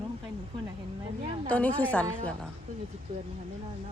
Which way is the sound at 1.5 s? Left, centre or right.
Centre.